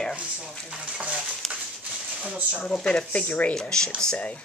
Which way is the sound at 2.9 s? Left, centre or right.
Centre.